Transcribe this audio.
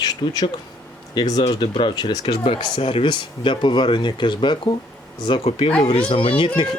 Штучок. Як завжди, брав через кешбек-сервіс для повернення кешбеку за купівлю в різноманітних.